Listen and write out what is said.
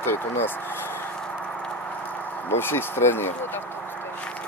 У нас во всей стране.